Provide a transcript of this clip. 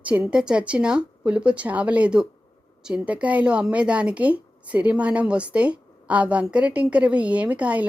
చింత చచ్చినా పులుపు చావలేదు. చింతకాయలు అమ్మేదానికి సిరిమానం వస్తే ఆ వంకర టింకరవి ఏమి కాయలు?